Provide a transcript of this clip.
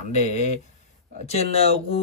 Để trên.